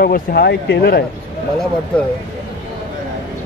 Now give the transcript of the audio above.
बसते. हा एक टेलर आहे. मला वाटतं.